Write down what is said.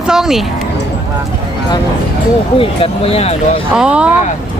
ส่งนี่ คู่คุยกันไม่ยากหรอก อ๋อ